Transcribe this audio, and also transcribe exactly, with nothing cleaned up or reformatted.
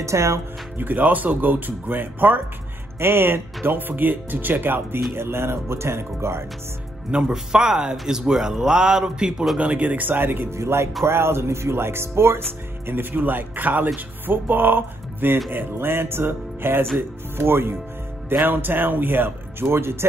Midtown. You could also go to Grant Park, and don't forget to check out the Atlanta Botanical Gardens. Number five is where a lot of people are gonna get excited if you like crowds and if you like sports and if you like college football, then Atlanta has it for you. Downtown, we have Georgia Tech.